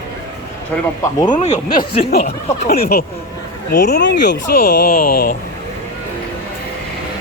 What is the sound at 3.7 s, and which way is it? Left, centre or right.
Speech, left.